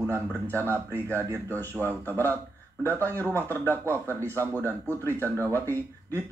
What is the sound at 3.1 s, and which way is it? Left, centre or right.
Speech, right.